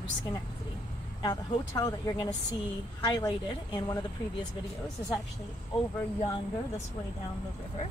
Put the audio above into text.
Schenectady. Now the hotel that you're going to see highlighted in one of the previous videos is actually over yonder, this way down the river.